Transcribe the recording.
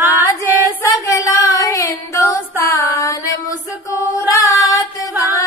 आज सगला हिंदुस्तान मुस्कुरात।